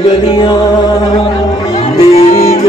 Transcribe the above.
गलियां तेरी।